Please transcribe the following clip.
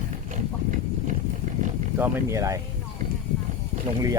ก็ไม่มีอะไร โรงเรียน